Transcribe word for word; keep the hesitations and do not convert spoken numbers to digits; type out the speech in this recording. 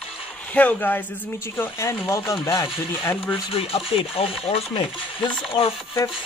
Hello guys, it's Michiko and welcome back to the anniversary update of Orzmic. This is our fifth